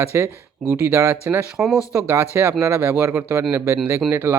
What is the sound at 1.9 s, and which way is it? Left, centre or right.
Speech, right.